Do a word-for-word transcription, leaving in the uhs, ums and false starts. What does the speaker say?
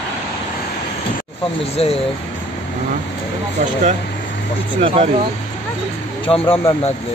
Orxan Mirzəyev. Başqa? Üç nəfər idi. Kamran Məmmədli.